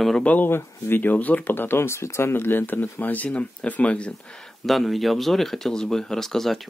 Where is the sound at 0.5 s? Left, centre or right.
Left.